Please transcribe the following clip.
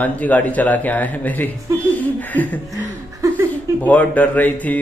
जी गाड़ी चला के आए हैं मेरी। बहुत डर रही थी।